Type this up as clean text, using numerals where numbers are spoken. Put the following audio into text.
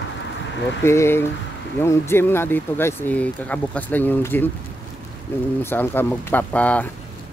Loping. Yung gym nga dito guys, eh, kakabukas lang yung gym. Yung saan ka magpapa.